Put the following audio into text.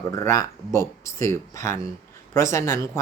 ระบบสืบพันธุ์ เพราะฉะนั้น